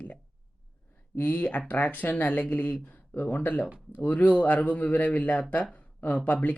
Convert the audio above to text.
ഈ അട്രാക്ഷൻ അല്ലെങ്കിൽ ഈ ഉണ്ടല്ലോ ഒരു അറിവും വിവരമില്ലാത്ത പബ്ലിക്.